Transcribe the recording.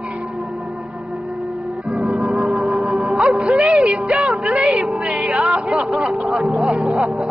Oh, please don't leave me. Oh.